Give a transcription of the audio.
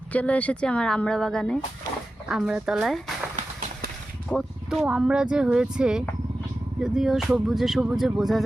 চলে এসেছি আমার আমড়া বাগানে, আমড়া তলায়। কত আমড়া যে হয়েছে, যদিও সবুজে সবুজে বোঝা।